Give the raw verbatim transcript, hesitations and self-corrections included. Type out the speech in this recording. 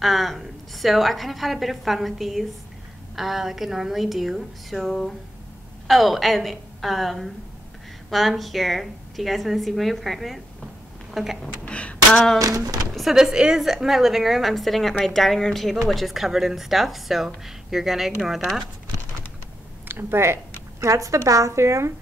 Um, so I kind of had a bit of fun with these, uh, like I normally do. So, oh, and, um, while I'm here, do you guys wanna see my apartment? Okay. Um, so this is my living room. I'm sitting at my dining room table, which is covered in stuff, so you're gonna ignore that. But that's the bathroom.